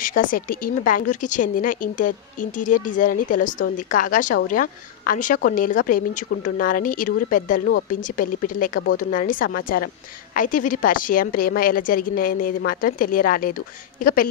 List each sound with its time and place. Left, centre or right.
0.0 s a woman's voice: left